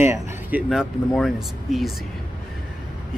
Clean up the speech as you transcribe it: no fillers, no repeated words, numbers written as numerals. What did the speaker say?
Man, getting up in the morning is easy.